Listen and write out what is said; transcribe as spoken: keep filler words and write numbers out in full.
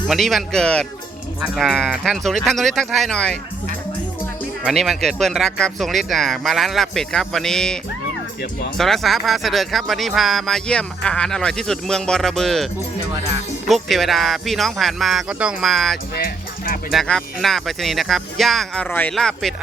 วันนี้วันเกิด อ่าท่านทรงฤทธิ์ท่านทรงฤทธิ์ทักทายหน่อย วันนี้วันเกิดเพื่อนรักครับทรงฤทธิ์อ่ามาร้านลาบเป็ดครับ วันนี้สรสาพาเสด็จครับ วันนี้พามาเยี่ยมอาหารอร่อยที่สุดเมืองบรบือ กุ๊กเทวดา กุ๊กเทวดาพี่น้องผ่านมาก็ต้องมานะครับ หน้าไปรษณีย์นะครับ ย่างอร่อยลาบเป็ด